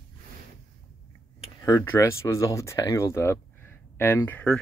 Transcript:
Her dress was all tangled up and her